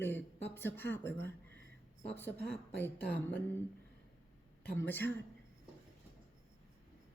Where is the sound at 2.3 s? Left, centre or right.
Left.